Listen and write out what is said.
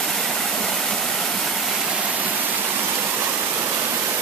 (no speech)